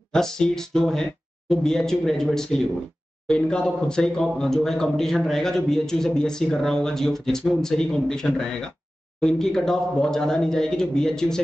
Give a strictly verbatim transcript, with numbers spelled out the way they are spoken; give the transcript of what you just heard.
दस सीट्स जो हैं वो B H U graduates के लिए होगी। तो इनका तो खुद से ही जो है कंपटीशन रहेगा, जो B H U से B S C कर रहा होगा जियो फिजिक्स में उनसे ही कंपटीशन रहेगा। तो इनकी कट ऑफ बहुत ज़्यादा नहीं जाएगी। जो B H U से।